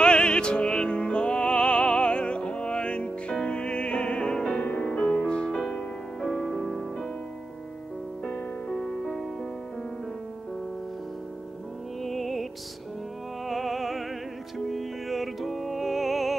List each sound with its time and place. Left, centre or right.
0.0 s music: centre
8.3 s music: centre
12.0 s music: centre
13.5 s music: centre